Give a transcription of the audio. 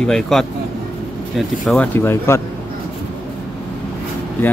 Di Waikot, yang di bawah di Waikot.